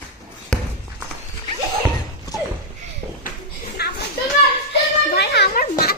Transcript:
ভাই, আমার।